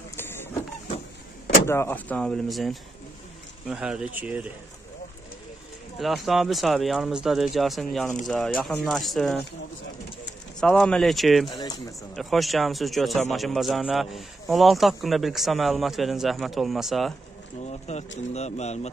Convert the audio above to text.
Bu da avtomobilimizin mühərrik yeri. Elə avtomobil sahibi yanımızdadır, gəlsin yanımıza, yaxınlaşsın. Salam əleykum. Aleyküm. Xoş gəlmisiniz Göyçay maşın bazarına. 06 haqqında bir qısa məlumat verin zəhmət olmasa. 06 haqqında məlumat.